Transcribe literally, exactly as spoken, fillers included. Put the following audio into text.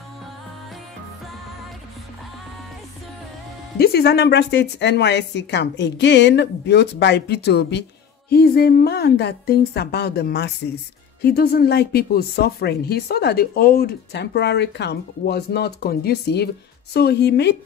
This is Anambra State's N Y S C camp, again built by Peter Obi. He's a man that thinks about the masses. He doesn't like people suffering. He saw that the old temporary camp was not conducive, so he made